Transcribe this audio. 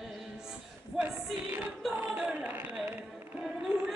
Voici le temps de la grève pour nous.